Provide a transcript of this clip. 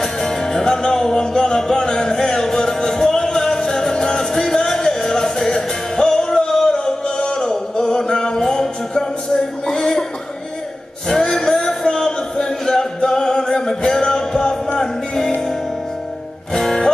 And I know I'm gonna burn in hell, but if there's one last chance, I'm gonna scream and yell. I said, oh Lord, oh Lord, oh Lord, now won't you come save me? Save me from the things I've done, help me get up off my knees.